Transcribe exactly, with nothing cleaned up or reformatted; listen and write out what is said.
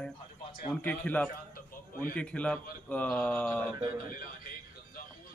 उनके खिलाफ उनके खिलाफ अ,